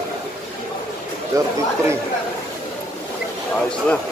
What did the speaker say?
33. Ayos na.